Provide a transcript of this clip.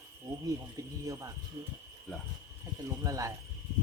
โอ้พี่ผมเป็นหนี้เยอะมาก เหรอ แทบจะล้มละลายอะ